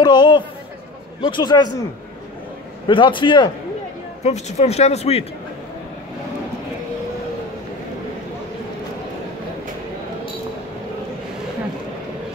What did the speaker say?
Hof, Luxusessen mit Hartz IV, 5 Sterne Suite.